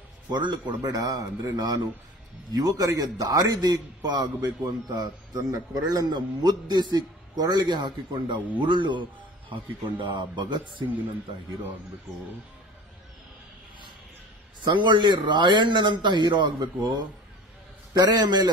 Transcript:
ಕೊರಳು ಕೊಡಬೇಡ ಅಂದ್ರೆ ನಾನು ಯುವಕರಿಗೆ ದಾರಿದೀಪ ಆಗಬೇಕು ಅಂತ ತನ್ನ ಕೊರಳನ್ನ ಮುದ್ದಿಸಿ ಕೊರಳಿಗೆ ಹಾಕಿಕೊಂಡ ಉರುಳು ಹಾಕಿಕೊಂಡ ಭಗತ್ ಸಿಂಗ್ನಂತ ಹೀರೋ ಆಗಬೇಕು, ಸಂಗೊಳ್ಳಿ ರಾಯಣ್ಣನಂತ ಹೀರೋ ಆಗಬೇಕು, ತೆರೆಯ ಮೇಲೆ.